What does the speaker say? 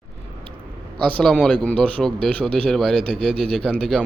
আসসালামু আলাইকুম দর্শক, দেশ ও দেশের বাইরে থেকে যে যেখান থেকে।